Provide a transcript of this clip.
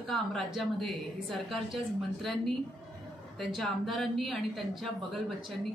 काम राज्यामध्ये हे सरकारच्याच मंत्र्यांनी, त्यांच्या आमदारांनी आणि त्यांच्या बगलबच्चांनी.